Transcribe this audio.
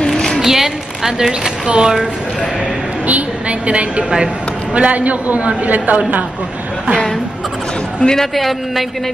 Yen_E1995. Wala niyo kung ilang taon na ako. Yan. Hindi natin alam na 99.